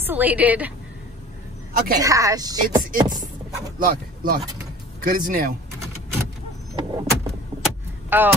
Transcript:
Insulated. Okay. Dash. It's, look, good as new. Oh.